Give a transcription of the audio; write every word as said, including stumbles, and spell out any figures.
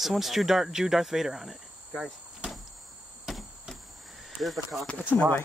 Someone's drew, Darth, drew Darth Vader on it. Guys, there's the cock. That's in my way.